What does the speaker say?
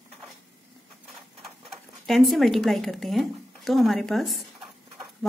10 से मल्टीप्लाई करते हैं तो हमारे पास।